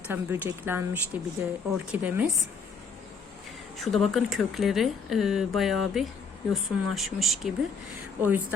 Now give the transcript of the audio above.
Böceklenmişti bir de orkidemiz. Şurada bakın kökleri bayağı bir yosunlaşmış gibi. O yüzden.